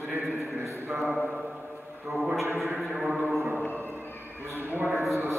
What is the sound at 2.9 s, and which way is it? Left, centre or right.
Mantra, right.